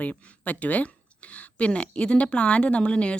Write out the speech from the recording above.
പറ്റുവേ. പിന്നെ ഇതിന്റെ പ്ലാന്റ് നമ്മൾ